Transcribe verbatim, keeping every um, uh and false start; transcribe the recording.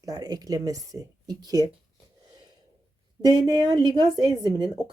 Eklemesi iki. D N A ligaz enziminin.